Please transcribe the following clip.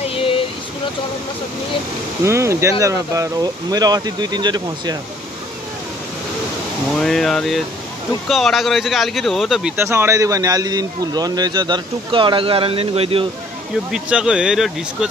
यो scooter चलाउन नसक्ने। डेन्जरमा मेरो अस्ति दुई तिनचोटि फस्यो म यार। यो टुक्क अडाएको रहेछ कि अलिकति हो त, भित्तासँग अडाइदियो भने अलिकति पुल रहने रहेछ, तर टुक्क अडाएको कारणले नि गइदियो। यो बिचको हेऱ्यो ढिस्को।